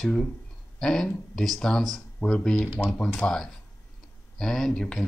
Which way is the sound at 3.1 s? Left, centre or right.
Centre.